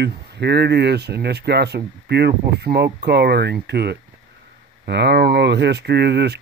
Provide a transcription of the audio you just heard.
Here it is, and it's got some beautiful smoke coloring to it. Now, I don't know the history of this.